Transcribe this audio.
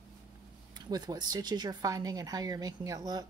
with what stitches you're finding and how you're making it look.